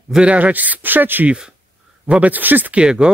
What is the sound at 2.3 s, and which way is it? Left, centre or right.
Speech, right.